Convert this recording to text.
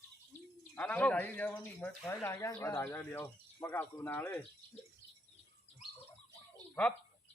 อ่ะ นั่งลง ถอยดากอย่างเดียว มันมีถอยดากอย่างเดียว ถอยดากอย่างเดียว มากราบสู่นาเลย ครับ